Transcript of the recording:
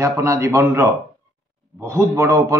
ଅଧ୍ୟାପନା ଜୀବନର ବହୁତ ବଡ଼।